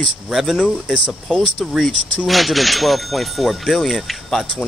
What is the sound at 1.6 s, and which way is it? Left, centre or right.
Speech, centre.